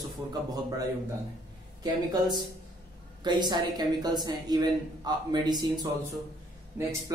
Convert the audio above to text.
का बहुत बड़ा योगदान है। केमिकल्स, कई सारे केमिकल्स हैं, even medicine also. Next.